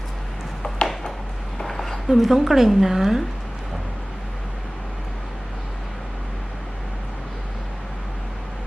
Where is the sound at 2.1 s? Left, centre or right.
Centre.